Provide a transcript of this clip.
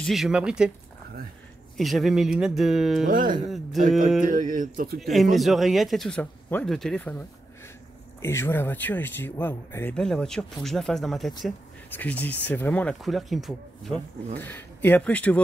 Dis, je vais m'abriter. Et j'avais mes lunettes de Avec ton truc téléphone. et Mes oreillettes et tout ça. Ouais, de téléphone, ouais. Et je vois la voiture et je dis, waouh, elle est belle la voiture, pour que je la fasse dans ma tête, tu sais. Parce que je dis, c'est vraiment la couleur qu'il me faut, tu vois. Et après, je te vois.